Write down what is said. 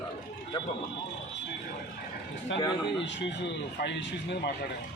చెప్పమ్మా. ప్రస్తుతానికి అయితే ఇష్యూస్ 5 ఇష్యూస్ మీద మాట్లాడాము.